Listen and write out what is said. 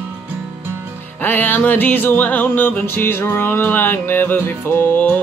I got my diesel wound up and she's running like never before.